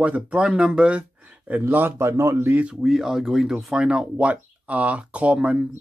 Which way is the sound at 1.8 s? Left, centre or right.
Right.